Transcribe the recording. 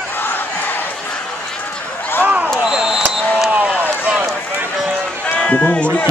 The ball right.